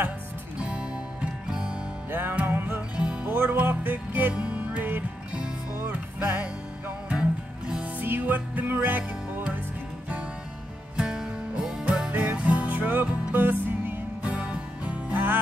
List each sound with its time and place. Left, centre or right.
0.6 s music: centre
2.0 s music: right
3.0 s music: centre
3.3 s music: right
4.3 s music: centre
5.9 s music: right
7.1 s music: centre
7.8 s music: right
11.0 s music: centre; by 14.3 s right
14.3 s music: centre